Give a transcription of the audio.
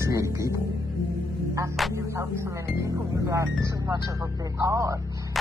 Too many people. I said you help too many people. You got too much of a big heart.